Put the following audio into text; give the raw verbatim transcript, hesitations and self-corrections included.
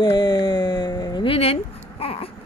Nenen.